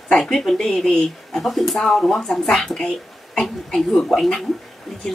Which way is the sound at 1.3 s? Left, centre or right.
Centre.